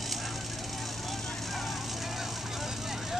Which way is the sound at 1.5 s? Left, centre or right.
Centre.